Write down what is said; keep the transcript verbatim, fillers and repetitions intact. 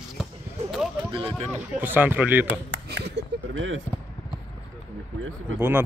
Biletenį. Pusantro lito. Per mėnesį. Nichuja себе. Būna.